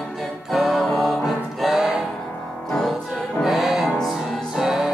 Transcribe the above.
De kou op het plein, tot er mensen zijn.